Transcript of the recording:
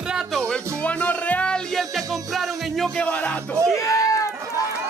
Rato, el cubano real y el que compraron en ñoque barato. ¡Yeah!